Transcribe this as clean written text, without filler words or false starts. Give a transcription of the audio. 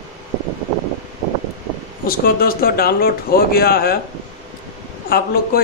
उसको दोस्तों डाउनलोड हो गया है। आप लोग को।